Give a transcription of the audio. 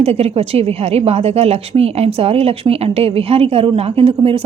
దగ్గరికి వచ్చి విహారీ బాధగా లక్ష్మి I'm sorry Lakshmi అంటే విహారీ గారు నాకెందుకు మీరు